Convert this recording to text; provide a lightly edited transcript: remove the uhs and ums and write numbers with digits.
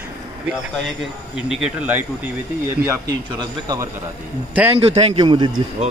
आपका एक indicator light टूटी हुई थी, ये भी आपकी इंश्योरेंस में कवर करा दी। Thank you Mudit ji.